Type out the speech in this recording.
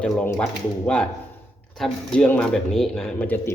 จะลองวัดดูว่า ถ้าเยื้องมาแบบนี้นะฮะมันจะติด